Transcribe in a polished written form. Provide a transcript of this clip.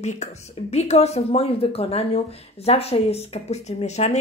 Bigos. Bigos w moim wykonaniu zawsze jest z kapusty mieszanej.